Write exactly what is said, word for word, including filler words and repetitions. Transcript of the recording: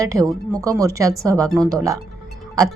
ठेवून मूकमोर्चात सहभाग नोंदवला.